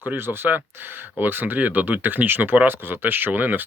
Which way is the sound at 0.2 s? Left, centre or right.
Right.